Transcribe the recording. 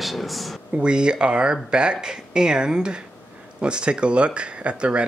We are back, and let's take a look at the red.